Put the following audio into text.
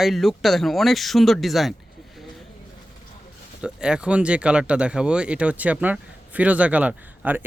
এই লুকটা দেখেন, অনেক সুন্দর ডিজাইন। তো এখন যে কালারটা দেখাবো এটা হচ্ছে আপনার ফিরোজা কালার। আর